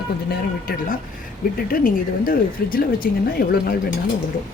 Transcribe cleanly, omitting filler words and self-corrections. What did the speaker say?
கொஞ்சம் நேரம் விட்டுடலாம். விட்டுட்டு நீங்கள் இதை வந்து ஃப்ரிட்ஜில் வச்சிங்கன்னா எவ்வளோ நாள் வேணாலும் வரும்.